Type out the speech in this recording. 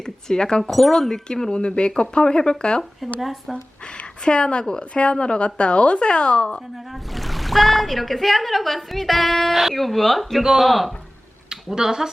그치? 약간 그런 느낌으로 오늘 메이크업 한번 해볼까요? 해보겠어. 세안하러 갔다 오세요. 짠! 이렇게 세안을 하고 왔습니다. 이거 뭐야? 이거 오다가 샀어.